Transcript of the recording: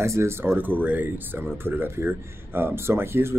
As this article reads, I'm going to put it up here. So my kids